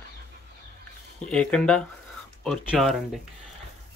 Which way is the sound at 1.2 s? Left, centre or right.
Centre.